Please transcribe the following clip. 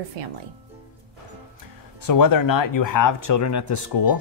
Family. So whether or not you have children at the school,